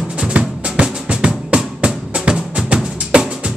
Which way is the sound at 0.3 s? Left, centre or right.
Right.